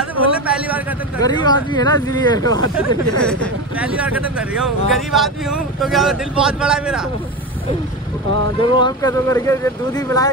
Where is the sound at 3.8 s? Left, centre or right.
Centre.